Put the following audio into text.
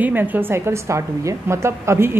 Menstrual cycle start हुई है, मतलब अभी।